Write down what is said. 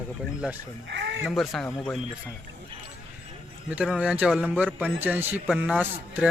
लाखापर्यंत last. Number सांगा, mobile number सांगा. मित्रांनो, यांच्यावाला नंबर 8550.